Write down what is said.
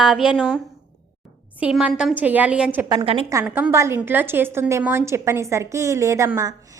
కావ్యను సీమంతం చెయ్యాలి అని చెప్పాను, కానీ కనకం వాళ్ళ ఇంట్లో చేస్తుందేమో అని చెప్పనేసరికి లేదమ్మా.